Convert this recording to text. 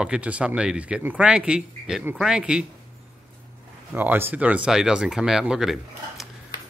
I'll get you something to eat. He's getting cranky, getting cranky. Oh, I sit there and say he doesn't come out and look at him.